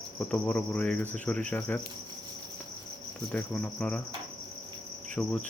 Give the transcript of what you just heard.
কত বড় বড় হয়ে গেছে সরিষা ক্ষেত। তো দেখুন আপনারা, সবুজ।